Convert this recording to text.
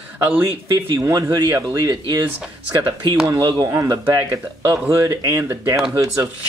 Elite 51 hoodie, I believe it is. It's got the P1 logo on the back, got the up hood and the down hood, so